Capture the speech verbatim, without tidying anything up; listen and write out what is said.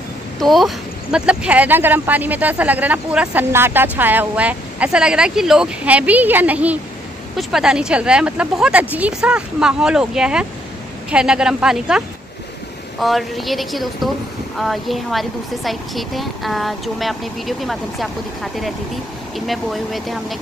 तो मतलब खैरना गर्म पानी में तो ऐसा लग रहा है ना पूरा सन्नाटा छाया हुआ है, ऐसा लग रहा है कि लोग हैं भी या नहीं, कुछ पता नहीं चल रहा है। मतलब बहुत अजीब सा माहौल हो गया है खैरना गर्म पानी का। और ये देखिए दोस्तों, ये हमारे दूसरे साइड खेत हैं जो मैं अपने वीडियो के माध्यम से आपको दिखाते रहती थी। इनमें बोए हुए थे हमने।